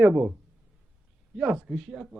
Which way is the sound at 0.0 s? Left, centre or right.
Right.